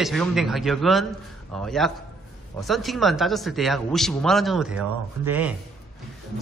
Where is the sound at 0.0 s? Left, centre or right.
Centre.